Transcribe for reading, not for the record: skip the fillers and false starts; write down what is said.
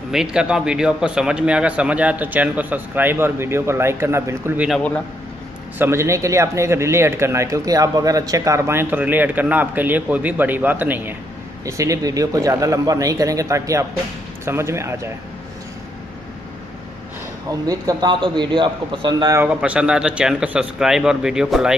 उम्मीद करता हूँ वीडियो आपको समझ में आएगा। समझ आया तो चैनल को सब्सक्राइब और वीडियो को लाइक करना बिल्कुल भी ना भूलना। समझने के लिए आपने एक रिले ऐड करना है, क्योंकि आप अगर अच्छे कारबाएँ तो रिले ऐड करना आपके लिए कोई भी बड़ी बात नहीं है। इसीलिए वीडियो को ज़्यादा लंबा नहीं करेंगे ताकि आपको समझ में आ जाए। उम्मीद करता हूँ तो वीडियो आपको पसंद आया होगा। पसंद आया तो चैनल को सब्सक्राइब और वीडियो को लाइक।